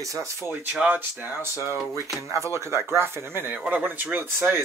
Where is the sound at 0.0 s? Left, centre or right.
Right.